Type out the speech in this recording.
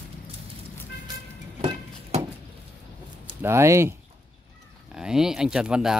Đây. Đấy, anh Trần Văn Đào.